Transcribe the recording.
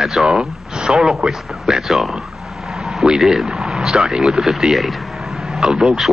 That's all? Solo questo. That's all. We did, starting with the 58. A Volkswagen.